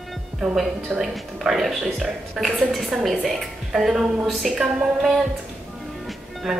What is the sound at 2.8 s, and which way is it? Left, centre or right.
A woman's voice, centre.